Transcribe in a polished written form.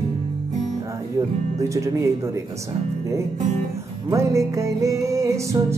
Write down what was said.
यो दुईचोटि नै यही दोहोरिएको छ फेरि है। मैले कहिले सोच।